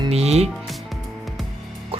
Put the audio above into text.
นี้